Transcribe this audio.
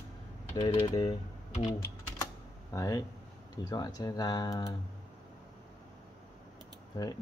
DDDU. Đấy, thì các bạn sẽ ra đấy.